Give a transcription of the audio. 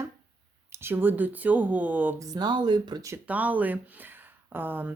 Що ви до цього знали, прочитали.